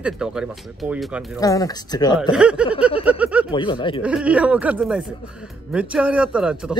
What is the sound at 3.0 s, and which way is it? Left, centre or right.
Speech, centre.